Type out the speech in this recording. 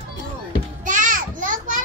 Dad, look what